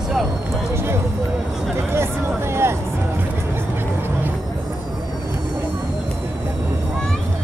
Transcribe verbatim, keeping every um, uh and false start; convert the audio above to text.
O que que é esse não tem hélice?